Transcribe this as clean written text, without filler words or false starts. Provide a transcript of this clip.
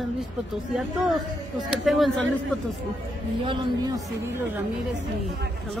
San Luis Potosí, a todos los que tengo en San Luis Potosí. Y yo a los míos Cirilo Ramírez y a